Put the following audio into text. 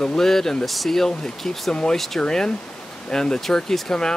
The lid and the seal, it keeps the moisture in, and the turkeys come out.